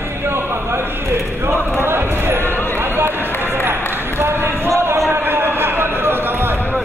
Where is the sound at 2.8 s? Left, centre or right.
Right.